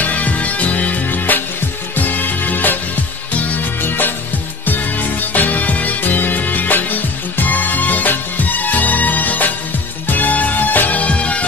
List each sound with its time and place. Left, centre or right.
0.0 s music: left
3.8 s music: left